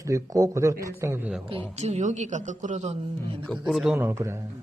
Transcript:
수도 있고 그대로 탁 당겨도 되고. 지금 여기가 거꾸로 돈 거꾸로 돈을 그래.